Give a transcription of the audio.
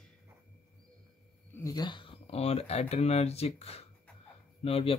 ठीक है। और एड्रेनर्जिक नर्व या।